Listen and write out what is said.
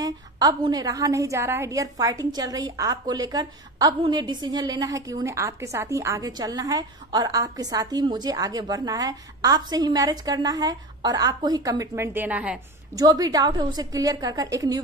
अब उन्हें रहा नहीं जा रहा है डियर, फाइटिंग चल रही है आपको लेकर। अब उन्हें डिसीजन लेना है कि उन्हें आपके साथ ही आगे चलना है और आपके साथ ही मुझे आगे बढ़ना है, आपसे ही मैरिज करना है और आपको ही कमिटमेंट देना है। जो भी डाउट है उसे क्लियर कर कर एक न्यू।